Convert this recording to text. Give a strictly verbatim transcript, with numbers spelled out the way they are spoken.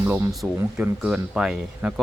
ลมสูงจนเกินไปแล้วก็